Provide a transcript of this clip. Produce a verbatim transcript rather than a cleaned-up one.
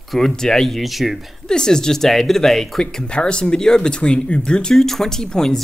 Good day, YouTube. This is just a bit of a quick comparison video between Ubuntu twenty point